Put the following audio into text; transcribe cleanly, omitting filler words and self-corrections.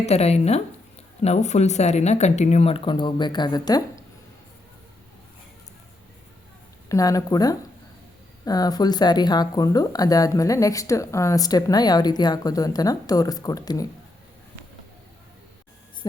ಥರ ಇನ್ನು ನಾವು ಫುಲ್ ಸ್ಯಾರಿನ ಕಂಟಿನ್ಯೂ ಮಾಡ್ಕೊಂಡು ಹೋಗಬೇಕಾಗತ್ತೆ. ನಾನು ಕೂಡ ಫುಲ್ ಸ್ಯಾರಿ ಹಾಕ್ಕೊಂಡು ಅದಾದಮೇಲೆ ನೆಕ್ಸ್ಟ್ ಸ್ಟೆಪ್ನ ಯಾವ ರೀತಿ ಹಾಕೋದು ಅಂತ ನಾನು ತೋರಿಸ್ಕೊಡ್ತೀನಿ.